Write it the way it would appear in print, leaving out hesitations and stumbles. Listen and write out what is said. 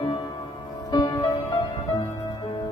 (no speech)